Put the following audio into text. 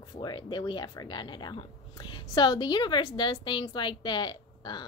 For it that we have forgotten it at home. So the universe does things like that.